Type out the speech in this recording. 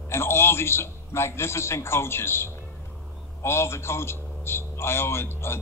And all these magnificent coaches, all the coaches, I owe a